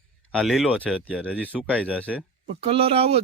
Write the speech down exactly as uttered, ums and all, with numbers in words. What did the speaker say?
આ લીલો છે અત્યારે, હજી સુકાઈ જશે. કલર આવો.